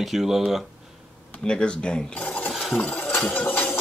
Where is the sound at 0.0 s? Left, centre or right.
Centre.